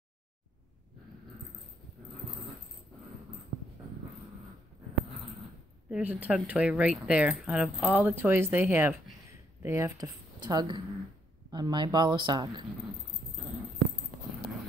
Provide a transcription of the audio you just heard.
There's a tug toy right there. Out of all the toys they have, they have to tug on my ball of sock.